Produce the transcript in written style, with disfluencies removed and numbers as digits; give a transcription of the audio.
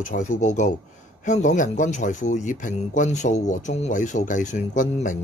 財富報告。香港人均財富以平均數和中位數計算，均明。